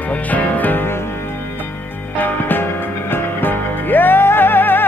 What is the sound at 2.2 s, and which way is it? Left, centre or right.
Music, left.